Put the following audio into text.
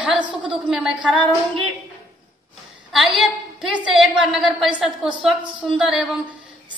हर सुख दुख में मैं खड़ा रहूंगी। आइए फिर से एक बार नगर परिषद को स्वच्छ, सुंदर एवं।